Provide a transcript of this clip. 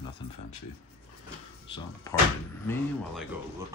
Nothing fancy. So pardon me while I go look.